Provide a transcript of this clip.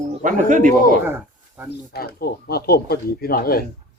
ฝันเมื่อคืนนี่บ่พ่อ เออฝันเมื่อคืน โทษมาท่วมพอดีพี่น้องเอ้ย